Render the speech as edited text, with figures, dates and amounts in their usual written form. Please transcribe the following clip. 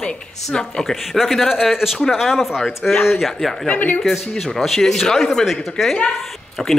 Ik, snap ik. Oké. Nou, kinderen, schoenen aan of uit? Ja. Nou, ik zie je zo. Nou, als je iets ruikt, dan ben ik het, oké? Ja. Nou, kinderen.